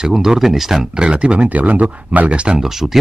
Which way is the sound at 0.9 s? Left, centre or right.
Right.